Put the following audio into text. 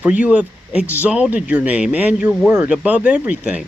For you have exalted your name and your word above everything.